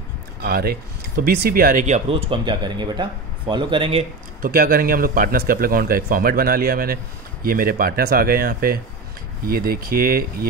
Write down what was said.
RA। तो BCPRA की approach को हम क्या करेंगे बेटा, फॉलो करेंगे। तो क्या करेंगे हम लोग, partners capital account का एक फॉर्मेट बना लिया मैंने। ये मेरे पार्टनर्स आ गए यहाँ पे, ये देखिए, ये।